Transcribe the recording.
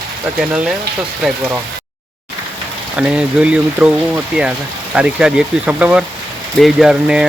તો ચેનલને સબસ્ક્રાઈબ કરો. અને જોઈ લ્યો મિત્રો, હું અત્યારે તારીખ છે આજે 21 સપ્ટેમ્બર 2000.